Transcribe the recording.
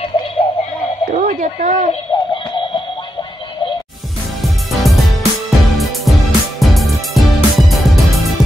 Tuh jatuh.